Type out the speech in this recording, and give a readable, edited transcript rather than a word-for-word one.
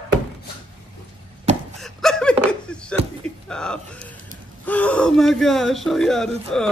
Let me show you how. Oh my gosh, show y'all this.